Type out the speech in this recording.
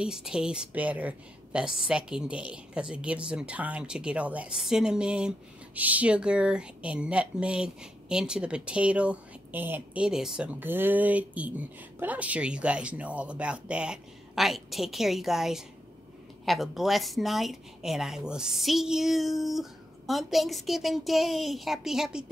Taste better the second day because it gives them time to get all that cinnamon, sugar, and nutmeg into the potato, and it is some good eating. But I'm sure you guys know all about that. All right, take care, you guys. Have a blessed night, and I will see you on Thanksgiving Day. Happy, happy